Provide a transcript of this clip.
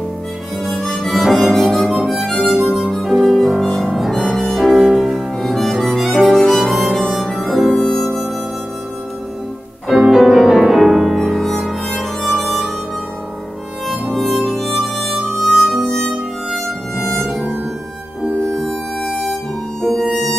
(no speech)